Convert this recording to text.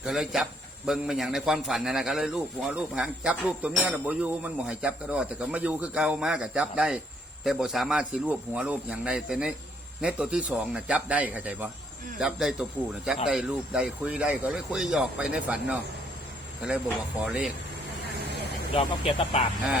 ก็เลยจับเบิ่งมันอย่างในความฝันนั่นนะก็เลยลูบหัวลูบหางจับลูบตัวเมียแล้วบ่อยู่มันบ่ให้จับก็รอดแต่ก็มาอยู่คือเก่ามาก็จับได้ แต่บ่สามารถสิลูบหัวลูบอย่างใดแต่ในตัวที่สองน่ะจับได้เข้าใจบ่จับได้ตัวผู้น่ะจับได้ลูบได้คุยได้ก็เลยคุยหยอกไปในฝันเนาะก็เลยบอกว่าขอเลข หยอกกับเกียรติปาก